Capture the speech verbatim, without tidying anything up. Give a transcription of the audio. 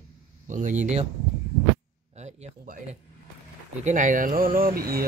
Mọi người nhìn thấy không? Đấy, E không bảy này. Thì cái này là nó nó bị.